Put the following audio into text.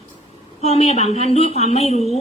พ่อแม่บางท่านด้วยความไม่รู้